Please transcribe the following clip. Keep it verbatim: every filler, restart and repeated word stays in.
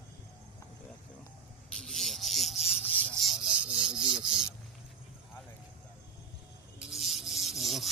কোথায় যাচ্ছে গো? এদিকে যাচ্ছে, এদিকে চলে।